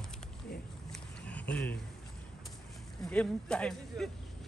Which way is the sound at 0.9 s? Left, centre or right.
Centre.